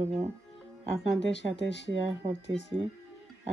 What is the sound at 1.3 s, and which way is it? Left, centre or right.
Speech, left.